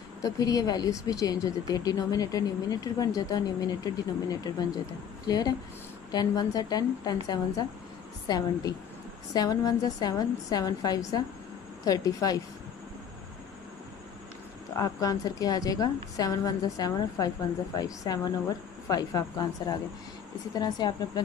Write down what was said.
तो फिर ये वैल्यूज़ भी चेंज हो जाती है, डिनोमिनेटर न्यूमिनेटर बन जाता है, न्यूमिनेटर डिनोमिनेटर बन जाता है। क्लियर है? 10 1 ज़ा 10, 10 7 ज़ा 70, 7 1 ज़ा 7, 7 5 ज़ा 35। तो आपका आंसर क्या आ जाएगा? 7 1 ज़ा 7 और 5 1 ज़ा 5, 7/5 आपका आंसर आ गया। इसी तरह से आपने अपना।